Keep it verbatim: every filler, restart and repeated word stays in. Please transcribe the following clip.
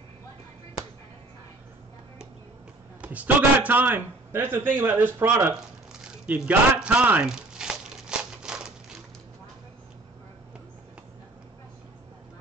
You still got time. That's the thing about this product. You got time.